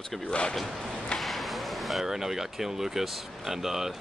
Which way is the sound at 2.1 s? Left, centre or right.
Centre.